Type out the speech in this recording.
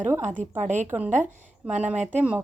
అది పడేయకుండా మనమైతే.